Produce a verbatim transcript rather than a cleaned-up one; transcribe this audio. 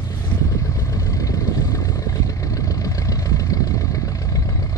(no speech)